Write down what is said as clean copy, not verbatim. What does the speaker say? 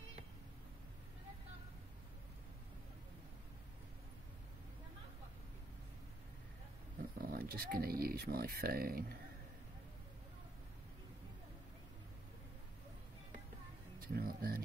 I'm just going to use my phone. Don't know what that